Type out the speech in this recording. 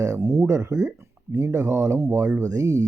மூடர்கள் நீண்ட காலம் வாழ்வதை.